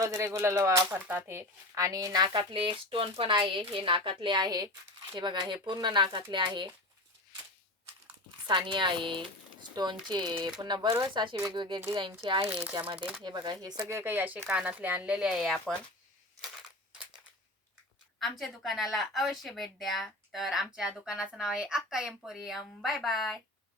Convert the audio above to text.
रोज regular वापरतात हे. आणि नाकातले स्टोन पण आहे, हे नाकातले आहे. हे बघा, हे पूर्ण नाकातले आहे. सानिया आहे, स्टोनचे, पुन्हा बरोच असे वेगवेगळे डिझाईनचे आहे याच्यामध्ये. हे बघा, हे सगळे काही असे कानातले आणलेले आहे आपण. आमच्या दुकानाला अवश्य भेट द्या. तर आमच्या दुकानाचं नाव आहे अक्का emporium. Bye bye.